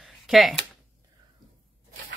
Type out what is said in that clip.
Okay.